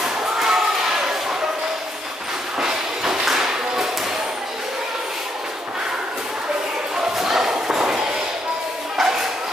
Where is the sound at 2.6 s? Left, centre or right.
Centre.